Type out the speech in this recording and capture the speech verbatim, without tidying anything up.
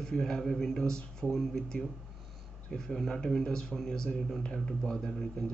If you have a Windows phone with you. So if you are not a Windows Phone user, you don't have to bother. You can